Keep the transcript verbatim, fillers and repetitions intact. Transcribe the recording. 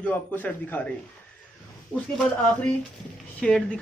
जो आपको सेट दिखा रहे हैं। उसके बाद आखिरी शेड दिखा।